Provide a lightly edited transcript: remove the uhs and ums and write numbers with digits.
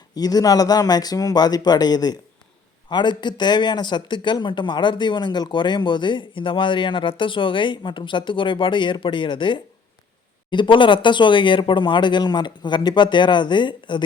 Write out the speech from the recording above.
இதனால தான் மேக்சிமம் பாதிப்பு அடையுது. ஆடுக்கு தேவையான சத்துக்கள் மற்றும் அடர் தீவனங்கள் குறையும் போது இந்த மாதிரியான இரத்த சோகை மற்றும் சத்து குறைபாடு ஏற்படுகிறது. இது போல் இரத்த சோகை ஏற்படும் ஆடுகள் கண்டிப்பாக தேராது. அது.